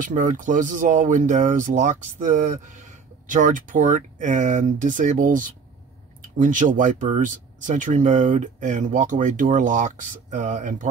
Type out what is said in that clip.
Mode closes all windows, locks the charge port, and disables windshield wipers. Sentry mode and walkaway door locks and